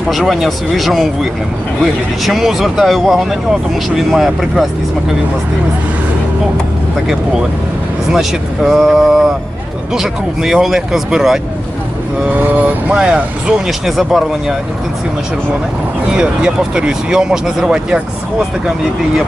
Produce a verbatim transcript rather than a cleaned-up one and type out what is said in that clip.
Споживання в свіжому вигляді. Чому звертаю увагу на нього? Тому що він має прекрасні смакові властивості. Ну, таке поле. Значить, е- дуже крупний, його легко збирати. Е- має зовнішнє забарвлення інтенсивно червоне. І, я повторюсь, його можна зривати як з хвостиком, який є.